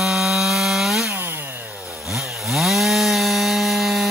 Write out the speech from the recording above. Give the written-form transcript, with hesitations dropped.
(no speech)